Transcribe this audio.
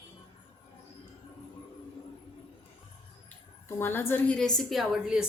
तुम्हाला जर ही रेसिपी आवडली